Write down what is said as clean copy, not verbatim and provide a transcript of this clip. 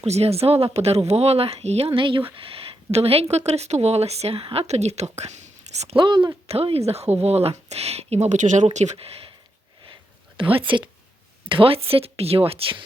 Зв'язала, подарувала, і я нею довгенько користувалася, а тоді так склала та й заховала. І, мабуть, уже років 20, 25.